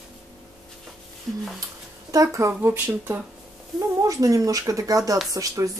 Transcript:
Так, в общем-то, ну, можно немножко догадаться, что здесь.